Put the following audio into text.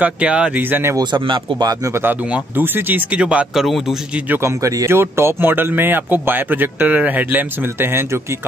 का क्या रीजन है वो सब मैं आपको बाद में बता दूंगा। दूसरी चीज की जो बात करूं, दूसरी चीज जो कम करी है, जो टॉप मॉडल में आपको by projector headlamps मिलते हैं जो कि